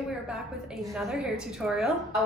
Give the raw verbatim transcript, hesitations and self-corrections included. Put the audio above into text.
We are back with another hair tutorial.